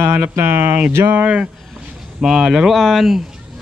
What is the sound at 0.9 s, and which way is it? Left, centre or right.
Speech, right.